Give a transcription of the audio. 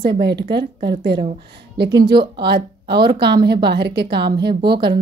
से बैठकर करते रहो, लेकिन जो और काम है, बाहर के काम है, वो करना।